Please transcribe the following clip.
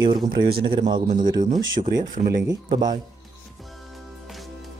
ഏവർക്കും പ്രയോജനകരമാകുമെന്ന് കരുതുന്നു. ശുക്രിയ. ഫിർ മിലെങ്കെ. ബൈ.